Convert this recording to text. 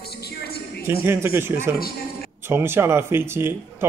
今天这个学生从下了飞机到。